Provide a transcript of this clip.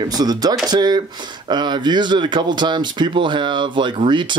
So the duct tape, I've used it a couple times. People have like